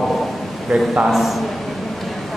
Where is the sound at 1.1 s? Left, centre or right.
Centre.